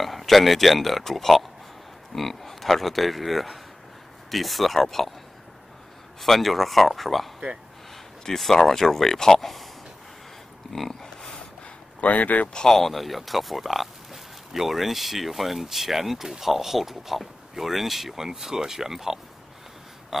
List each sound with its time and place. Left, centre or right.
0.0 s speech: centre
6.2 s speech: centre
8.3 s speech: centre
9.4 s speech: centre
10.7 s a sound: centre
12.0 s speech: left
12.5 s speech: centre